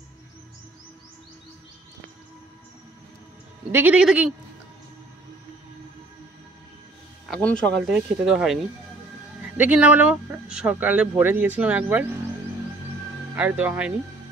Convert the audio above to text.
দেখি দেখি দেখি, এখন সকাল থেকে খেতে দেওয়া হয়নি। দেখি না বলে সকালে ভরে দিয়েছিলাম একবার, আর দেওয়া হয়নি।